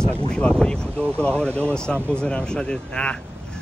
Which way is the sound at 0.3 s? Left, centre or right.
Centre.